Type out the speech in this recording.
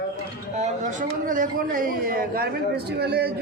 দর্শক বন্ধুরা দেখুন, এই গার্মেন্ট ফেস্টিভ্যালে।